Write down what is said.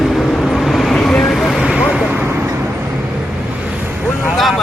ફૂલનું કામ.